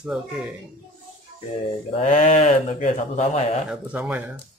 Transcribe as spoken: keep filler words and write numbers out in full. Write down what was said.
Oke. Oke, keren. Oke, satu sama ya. Satu sama ya.